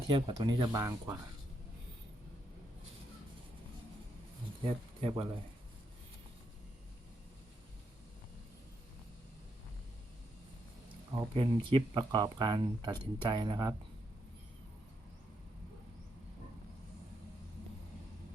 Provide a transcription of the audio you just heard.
เทียบกับตัวนี้จะบางกว่า เทียบกันเลย เอาเป็นคลิปประกอบการตัดสินใจนะครับ